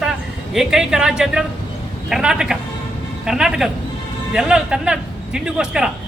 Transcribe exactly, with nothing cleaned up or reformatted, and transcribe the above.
ಏಕೈಕ ರಾಜ್ಯ ಅಂದರೆ ಅದು ಕರ್ನಾಟಕ. ಕರ್ನಾಟಕ ಅದು. ಇದೆಲ್ಲ ತನ್ನ ತಿಂಡಿಗೋಸ್ಕರ.